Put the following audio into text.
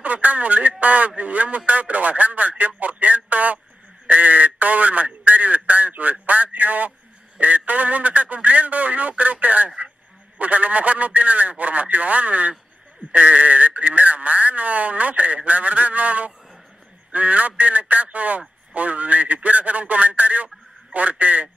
Nosotros estamos listos y hemos estado trabajando al 100%, todo el magisterio está en su espacio, todo el mundo está cumpliendo. Yo creo que pues a lo mejor no tiene la información de primera mano, no sé, la verdad no tiene caso pues ni siquiera hacer un comentario porque.